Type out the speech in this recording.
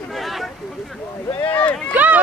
Go!